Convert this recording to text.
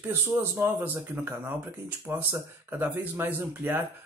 Pessoas novas aqui no canal para que a gente possa cada vez mais ampliar.